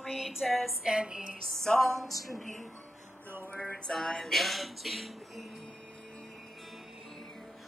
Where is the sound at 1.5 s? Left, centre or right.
Centre.